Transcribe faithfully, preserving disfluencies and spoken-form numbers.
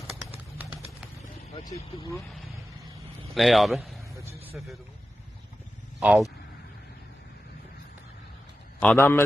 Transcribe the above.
Kaç etti bu? Ne abi? Kaçıncı seferi bu? Al. Adam.